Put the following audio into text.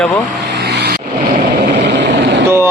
যাবো। তো।